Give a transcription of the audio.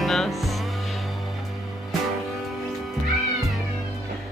الناس.